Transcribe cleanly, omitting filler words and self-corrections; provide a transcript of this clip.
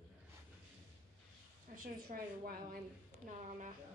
I should have tried it while I'm not on a.